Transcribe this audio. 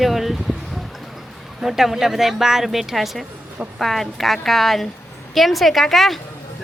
મોટા મોટા બધા બહાર બેઠા છે, પપ્પા ને કાકા ને. કેમ છે કાકા?